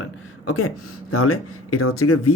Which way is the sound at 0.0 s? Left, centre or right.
Left.